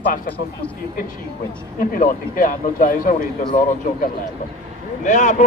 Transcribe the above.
Passa con tutti e cinque i piloti che hanno già esaurito il loro Joker Lap. Ne ha.